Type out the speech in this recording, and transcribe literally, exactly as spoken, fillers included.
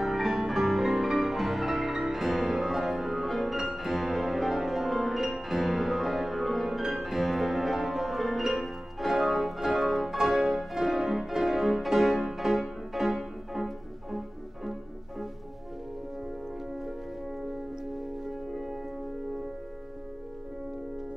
(no speech)